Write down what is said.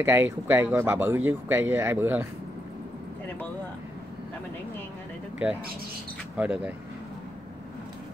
Cây khúc cây coi bà bự với khúc cây ai bự hơn. Cây này bự à. Tại mình để ngang để đứng. Ok. Thôi được rồi.